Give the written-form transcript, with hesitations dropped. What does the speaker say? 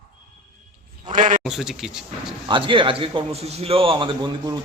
কর্মসূচি কি ছিল? আজকের কর্মসূচি ছিল আমাদের বন্দিপুর।